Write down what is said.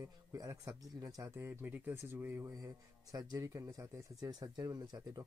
कोई अलग सब्जेक्ट लेना चाहते हैं, मेडिकल से जुड़े हुए हैं, सर्जरी करना चाहते हैं, सर्जन बनना चाहते हैं।